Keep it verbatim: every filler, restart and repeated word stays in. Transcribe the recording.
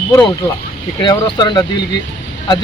ఎవ్వరు ఉంటలా. ఇక్కడ ఎవరు వస్తారండి అద్దెలకి? అద్దె.